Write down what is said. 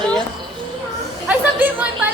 Ay, sabi mo,